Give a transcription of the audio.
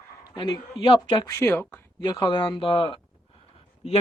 Yani yapacak bir şey yok. Yakalayan da.